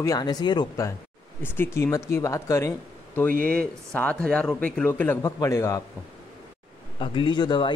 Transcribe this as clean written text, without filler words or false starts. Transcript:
भी आने से ये रोकता है। इसकी कीमत की बात करें तो ये 7,000 रुपये किलो के लगभग पड़ेगा आपको। अगली जो दवाई।